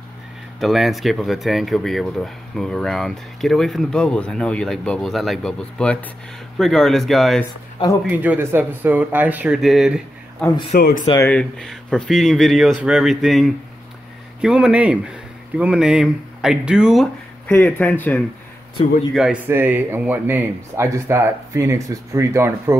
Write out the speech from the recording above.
The landscape of the tank, he'll be able to move around. Get away from the bubbles. I know you like bubbles. I like bubbles. But regardless, guys, I hope you enjoyed this episode. I sure did. I'm so excited for feeding videos, for everything. Give them a name. Give them a name. I do pay attention to what you guys say and what names. I just thought Phoenix was pretty darn appropriate.